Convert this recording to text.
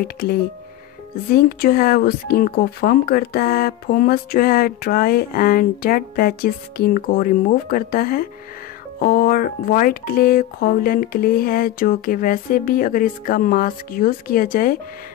Clay. Zinc जो है वो स्किन को फर्म करता है, फोमस जो है dry and dead patches skin को रिमूव करता है और white clay kaolin clay है जो कि वैसे भी अगर इसका मास्क यूज़ किया जाए।